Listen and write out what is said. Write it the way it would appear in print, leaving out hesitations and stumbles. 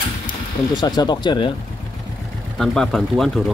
Tentu saja tokcer ya, tanpa bantuan dorong.